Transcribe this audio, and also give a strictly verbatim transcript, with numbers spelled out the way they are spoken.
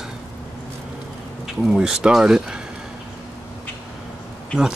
When we start it, nothing.